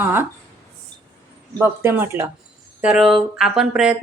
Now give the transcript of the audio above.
बघते म्हटलं. तर आपण प्रयत्न.